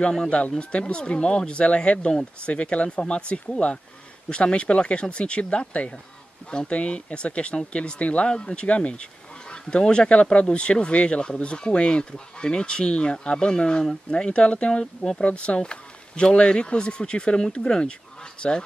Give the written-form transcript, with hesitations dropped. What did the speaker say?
Uma mandala, no tempo dos primórdios, ela é redonda. Você vê que ela é no formato circular, justamente pela questão do sentido da terra. Então tem essa questão que eles têm lá antigamente. Então hoje aquela produz cheiro verde, ela produz o coentro, pimentinha, a banana, né? Então ela tem uma produção de olerícolas e frutífera muito grande, certo?